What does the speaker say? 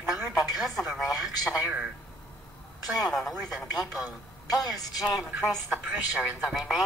Because of a reaction error. Playing more than people, PSG increased the pressure in the remaining.